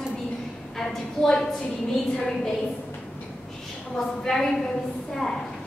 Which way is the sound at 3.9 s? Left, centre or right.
Centre.